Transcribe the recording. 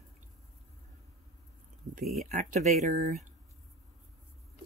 The activator.